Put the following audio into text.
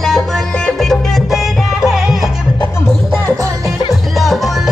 बोले बिट्टू तेरा है, जब तक मुंह ना खोले।